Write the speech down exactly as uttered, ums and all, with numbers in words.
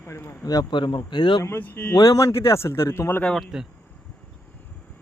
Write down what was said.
व्यापारी मार्क. हे त्यामुळेच ही वयोमान किती असेल तरी तुम्हाला काय वाटतंय?